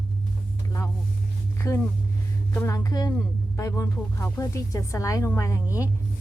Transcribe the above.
เรา ขึ้น กำลังขึ้นไปบนภูเขาเพื่อที่จะสไลด์ลงมาอย่างนี้